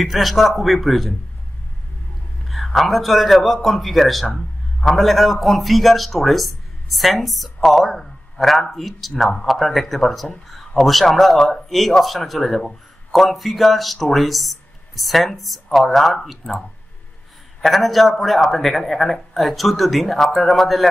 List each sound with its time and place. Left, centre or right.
0.0 s a man's voice: centre
2.4 s a man's voice: centre